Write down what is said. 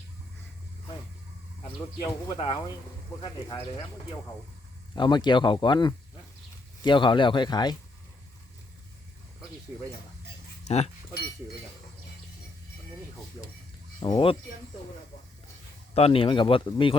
ไม่อันรถเกี่ยวคูโบต้าเขาบ่คันได้ขายเลยนะมันเกี่ยวเขา เอามาเกี่ยวเขาก่อน เกี่ยวเขาแล้วค่อยขาย เขาสิซื้อไปหยังล่ะ ฮะ เขาสิซื้อไปหยังมันบ่มีเขาเกี่ยว โอ้ ตอนนี้มันก็บ่มีคน